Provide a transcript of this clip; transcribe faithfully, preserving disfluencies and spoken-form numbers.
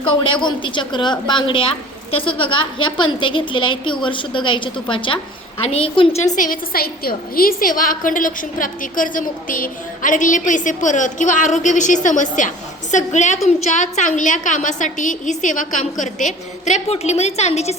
कवड्या, गोमती चक्र, बांगड्या, त्यासोबत बघा ह्या पंत्या घेतलेल्या आहेत प्युअर शुद्ध गाईच्या तुपाच्या. आणि कुंचन सेवेचं साहित्य. ही सेवा अखंड लक्ष्मी प्राप्ती, कर्जमुक्ती, अडकलेले पैसे परत किंवा आरोग्यविषयी समस्या, सगळ्या तुमच्या चांगल्या कामासाठी ही सेवा काम करते. तर या पोटलीमध्ये चांदीची.